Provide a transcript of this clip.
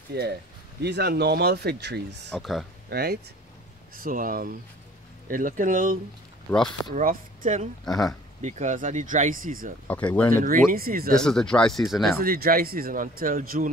Yeah, these are normal fig trees. Okay. Right? So it looking a little rough, tin. Because of the dry season. Okay, we're in the rainy season. This is the dry season now. This is the dry season until June.